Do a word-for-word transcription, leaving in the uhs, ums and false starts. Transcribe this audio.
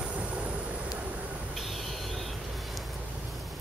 (no speech)